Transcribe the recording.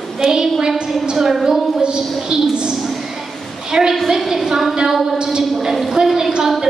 They went into a room with keys. Harry quickly found out what to do and quickly caught the